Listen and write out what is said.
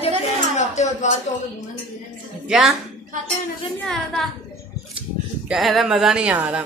क्या खाते हुए नजर नहीं आ रहा था? क्या है, मजा नहीं आ रहा।